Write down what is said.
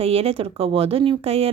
ಕೈಯಲ್ಲೇ ತೊಡ್ಕೋಬೋದು. ನೀವು ಕೈಯಲ್ಲಿ.